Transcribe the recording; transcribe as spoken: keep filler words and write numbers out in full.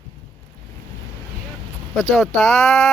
พระเจ้าตา